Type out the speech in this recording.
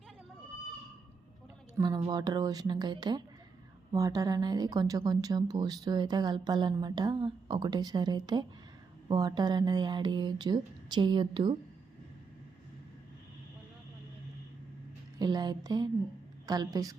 మనం water పోసినాకైతే water అనేది కొంచెం కొంచెం పోస్తూ అయితే కలపాలన్నమాట. ఒకటేసారి అయితే వాటర్ అనేది యాడ్ చేయొద్దు. ఇలా అయితే కలిపేసుకు.